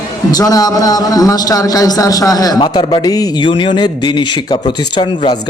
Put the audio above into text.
জনাব মাস্টার কাইসার সাহেব। মাতারবাড়ি ইউনিয়নের দ্বীনি শিক্ষা প্রতিষ্ঠান।